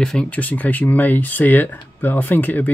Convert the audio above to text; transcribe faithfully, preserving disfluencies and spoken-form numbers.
Anything, just in case you may see it, but I think it'll be.